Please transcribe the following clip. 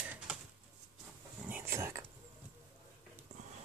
Не так.